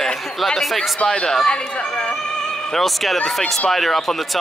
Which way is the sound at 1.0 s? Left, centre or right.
Centre.